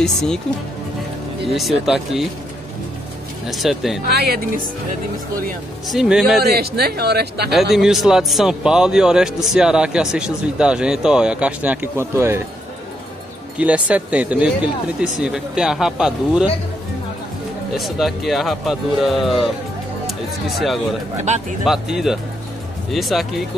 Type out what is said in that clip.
5. E esse outro aqui é 70. Ai, Edmilson Floriano. Sim mesmo, e Oreste, né? Oreste tá Edmilson lá de São Paulo e Oreste do Ceará, que assiste os vídeos da gente. Olha, a castanha aqui quanto é? Quilo é 70, meio quilo 35. Aqui tem a rapadura. Essa daqui é a rapadura... Eu esqueci agora. É batida. Batida. Esse aqui